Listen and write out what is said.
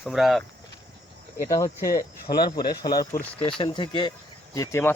তোমরা এটা হচ্ছে সোনারপুর স্টেশন থেকে যে।